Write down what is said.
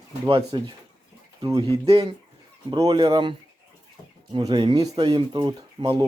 22-й день бройлерам. Уже і місто їм тут мало.